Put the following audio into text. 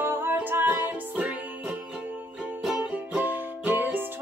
4 times 3 is